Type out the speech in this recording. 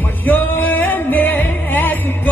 Moi j'aurais aimé être.